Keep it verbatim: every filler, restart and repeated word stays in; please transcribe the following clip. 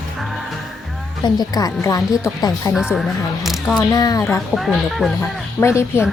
บรรยากาศร้านที่ตกแต่งภายในศูนย์อาหารนะคะก็น่ารักอบอุ่นอบอุ่นนะคะ ไม่ได้เพียง